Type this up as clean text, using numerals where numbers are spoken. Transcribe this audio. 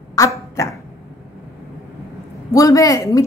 আত্মা। বলবে।